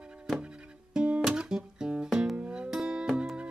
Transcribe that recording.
(no speech)